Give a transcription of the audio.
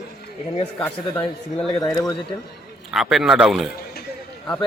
এখানে কার সাথে দাঁড়িয়ে সিগন্যাল লেগে দাঁড়িয়ে পড়েছে ট্রেন। আপের না ডাউনে? আপে।